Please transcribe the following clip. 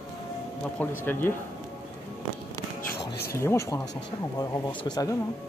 On va prendre l'escalier. Tu prends l'escalier, moi je prends l'ascenseur, on va voir ce que ça donne. Hein.